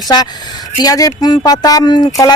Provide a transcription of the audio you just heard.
পেঁয়াজের পাতা, কলা।